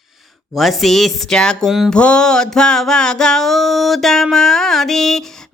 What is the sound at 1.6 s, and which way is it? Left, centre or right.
Speech, centre.